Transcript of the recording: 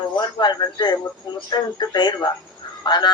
ஓர்பாள் வந்து முத்தமிட்டு போயிருவா. ஆனா.